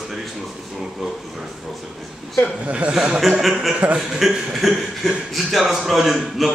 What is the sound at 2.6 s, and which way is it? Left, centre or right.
Speech, right.